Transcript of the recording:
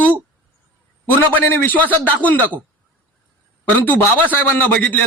तू पूर्णपणे विश्वासात दाखवून दाखव, परंतु बाबासाहेबांना बघितलेलं.